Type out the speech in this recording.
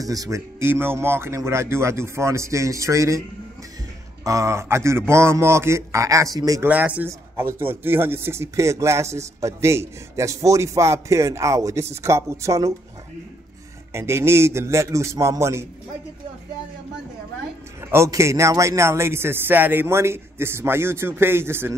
Business with email marketing. What I do foreign exchange trading. I do the bond market. I actually make glasses. I was doing 360 pair of glasses a day. That's 45 pair an hour. This is carpal tunnel. And they need to let loose my money. I might get there on Saturday or Monday, all right? Okay, now right now, lady says Saturday money. This is my YouTube page. This is